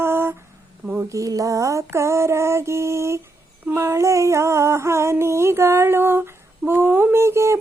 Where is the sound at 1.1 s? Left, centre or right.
Right.